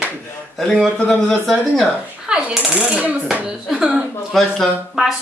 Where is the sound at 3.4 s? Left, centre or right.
Centre.